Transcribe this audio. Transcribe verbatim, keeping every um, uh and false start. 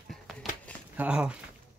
አዎ።